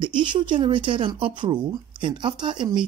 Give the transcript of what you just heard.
The issue generated an uproar, and after a meeting.